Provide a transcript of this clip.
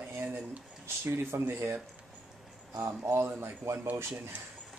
And then shooting from the hip, all in like one motion.